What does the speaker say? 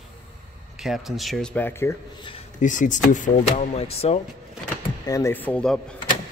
Captain's chairs back here. These seats do fold down like so, and they fold up.